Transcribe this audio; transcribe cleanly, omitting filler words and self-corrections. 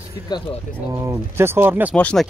Скидкасы бар. Тез кабар эмес, машина.